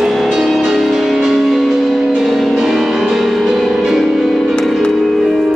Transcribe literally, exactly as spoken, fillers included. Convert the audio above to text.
(no speech)